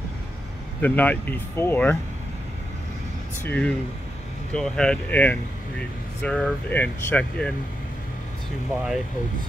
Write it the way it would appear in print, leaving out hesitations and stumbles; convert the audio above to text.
The night before to go ahead and reserve and check in to my hotel.